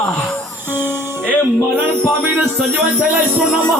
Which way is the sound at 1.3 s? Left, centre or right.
Right.